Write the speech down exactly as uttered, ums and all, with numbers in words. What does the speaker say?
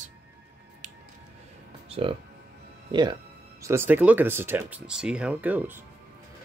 So, yeah. So let's take a look at this attempt and see how it goes.